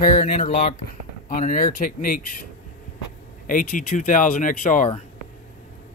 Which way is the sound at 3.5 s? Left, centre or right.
Left.